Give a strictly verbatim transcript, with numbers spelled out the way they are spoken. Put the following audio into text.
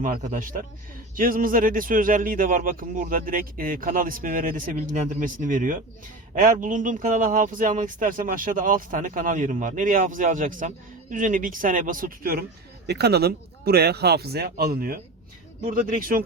Arkadaşlar. Cihazımızda R D S özelliği de var. Bakın, burada direkt e, kanal ismi ve R D S bilgilendirmesini veriyor. Eğer bulunduğum kanala hafızaya almak istersem aşağıda altı tane kanal yerim var. Nereye hafızaya alacaksam üzerine bir iki saniye basılı tutuyorum ve kanalım buraya hafızaya alınıyor. Burada direksiyon